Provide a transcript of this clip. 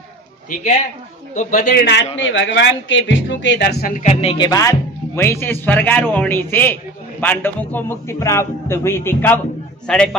ठीक है, तो बद्रीनाथ में भगवान के विष्णु के दर्शन करने के बाद वहीं से स्वर्गारोहणी से पांडवों को मुक्ति प्राप्त हुई थी। कब? 5.5।